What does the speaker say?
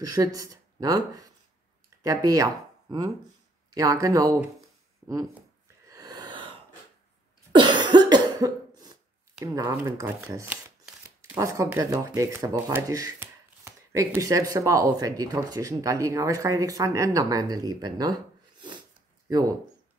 Beschützt, ne? Der Bär. Hm? Ja, genau. Hm? Im Namen Gottes. Was kommt denn noch nächste Woche? Also ich reg mich selbst immer auf, wenn die Toxischen da liegen, aber ich kann ja nichts dran ändern, meine Lieben, ne? Jo.